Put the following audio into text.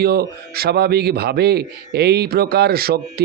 স্বাভাবিকভাবে এই প্রকার শক্তি।